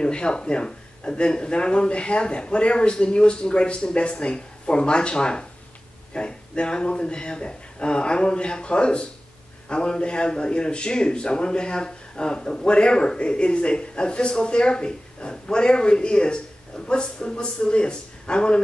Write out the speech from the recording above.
Help them, then I want them to have that. Whatever is the newest and greatest and best thing for my child, okay, then I want them to have that. I want them to have clothes. I want them to have, shoes. I want them to have whatever it is, a physical therapy, whatever it is. What's the list? I want to